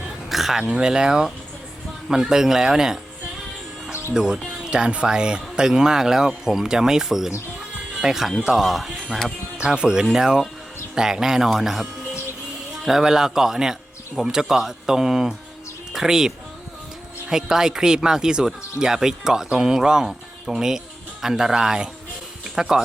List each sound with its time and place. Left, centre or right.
0.3 s dog: centre
0.7 s speech: centre
4.1 s speech: centre
9.6 s speech: centre